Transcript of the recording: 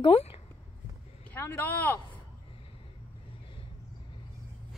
Going? Count it off.